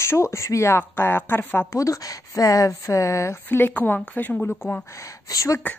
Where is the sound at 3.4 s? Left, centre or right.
Left.